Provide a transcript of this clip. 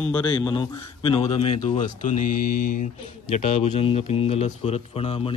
बरे मनो विनोद मे तु वस्तुनी. जटाभुजंग पिंगल स्फुरत्फणामणि.